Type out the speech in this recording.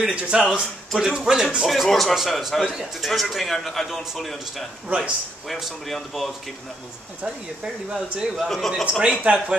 It yourselves, but it's brilliant. Of course ourselves. Oh, do you? The Twitter thing, I don't fully understand. Right. We have somebody on the ball keeping that moving. I tell you, you fairly well do. I mean, it's great that when